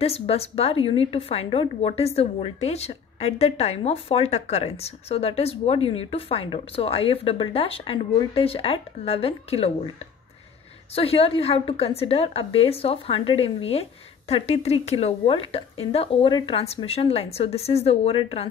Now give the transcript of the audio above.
This bus bar, you need to find out what is the voltage at the time of fault occurrence. So that is what you need to find out. So IF double dash and voltage at 11 kilovolt. So here you have to consider a base of 100 MVA 33 kilovolt in the overhead transmission line. So this is the overhead